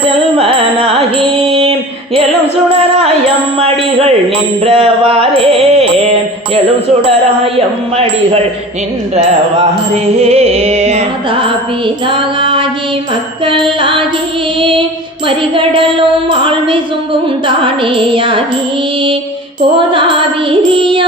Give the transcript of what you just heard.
செல்வனாகி எழும் சுடராய் எம்மடிகள் நின்றவாறே, எழும் சுடராய் எம்மடிகள் நின்றவாறே. மாதா பிதாகி மக்களாகி மறிகடலும் வாழ்வி சும்பும் தானேயாகி கோதாவிரியா.